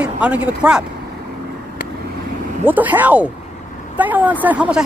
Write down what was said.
I don't give a crap. What the hell? They don't understand how much I